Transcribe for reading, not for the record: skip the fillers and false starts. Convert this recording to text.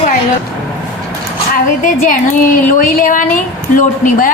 આવી રીતે જેણી લોઈ લેવાની લોટની, બરાબર.